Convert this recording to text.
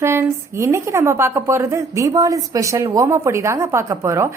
Friends, இன்னைக்கு நம்ம பார்க்க போறது தீபாவளி ஸ்பெஷல் ஓமப்பொடி தாங்க பார்க்க போறோம்.